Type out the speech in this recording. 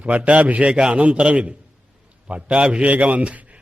పట్టాభిషేక అనంతరం ఇది. పట్టాభిషేకం.